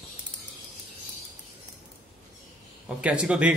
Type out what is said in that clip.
और कैची को देख।